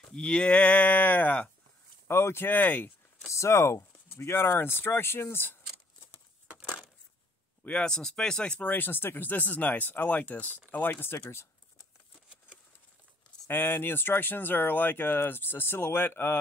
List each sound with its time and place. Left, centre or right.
0.1 s speech: centre
2.0 s speech: left
2.5 s speech: left
3.3 s speech: left
7.6 s speech: centre
8.6 s speech: left
11.1 s speech: left
13.5 s speech: left